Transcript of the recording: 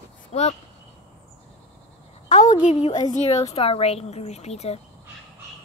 Well, I will give you a 0-star rating, Groovie's Pizza.